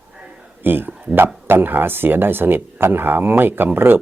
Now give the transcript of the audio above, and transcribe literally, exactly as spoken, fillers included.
อีกดับตัณหาเสียได้สนิท ตัณหาไม่กำเริบ